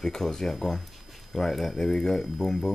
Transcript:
Because, yeah, go on. Right there we go. Boom, boom.